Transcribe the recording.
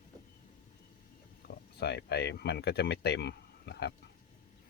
ก็ใส่ไปมันก็จะไม่เต็มนะครับ